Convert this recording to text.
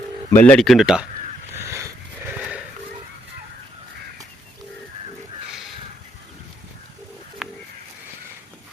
ബെല്ലടിക്കുന്നുണ്ട്.